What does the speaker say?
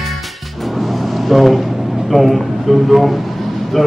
ドンドンドンドン。